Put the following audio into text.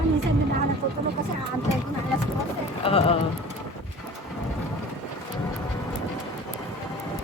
Minsan din ako natutulog kasi aantay ko na alas 12. Oo.